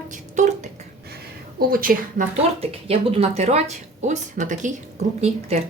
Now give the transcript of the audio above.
Тортик. Овочі на тортик я буду натирати ось на такій крупній терці.